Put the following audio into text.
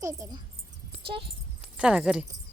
चला घरी.